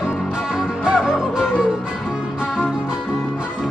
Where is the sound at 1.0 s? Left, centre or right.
Centre.